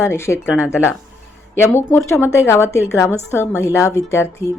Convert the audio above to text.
निषेध करण्यात आला. या मूक मोर्चामध्ये गावातील ग्रामस्थ, महिला, विद्यार्थी.